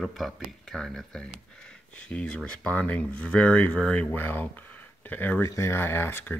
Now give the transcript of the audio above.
A puppy kind of thing. She's responding very, very well to everything I ask her.